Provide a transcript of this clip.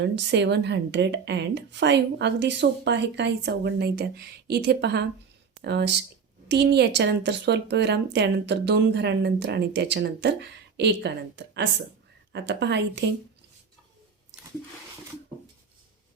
705. अगदी सोपं आहे, काहीच अवघड नाही त्यात. इथे पहा, तीन याच्यानंतर स्वल्पविराम, त्यानंतर दोन घरांनंतर आणि त्याच्यानंतर एकानंतर असं. आता पहा इथे.